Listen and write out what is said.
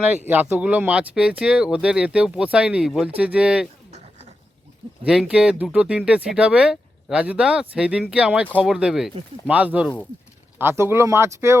এতগুলো মাছ পেয়েছে, ওদের এতেও পোষায়নি। বলছে যে যেদিনকে দুটো তিনটে সিট হবে রাজুদা, সেই দিনকে আমায় খবর দেবে, মাছ ধরবো। এতগুলো মাছ পেয়ে।